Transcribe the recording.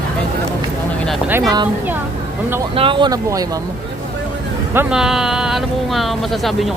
Ayun sila, ma'am. Tanungin natin. Ay, ma'am. Ma'am, nakakuha na po kayo, ma'am. Ma'am, ano po nga masasabi niyo?